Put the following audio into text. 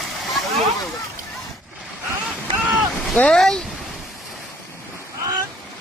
এই।